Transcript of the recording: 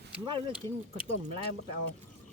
ว่าเรื่องกินข้าวต้มอะไรบ่ไปเอา